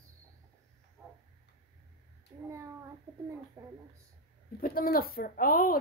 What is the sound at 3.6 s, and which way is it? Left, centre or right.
Speech, centre.